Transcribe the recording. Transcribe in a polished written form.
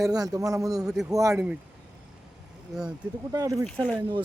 झालं तर मला म्हणत होते हो ॲडमिट. तिथं कुठं ॲडमिट सलाईनवर.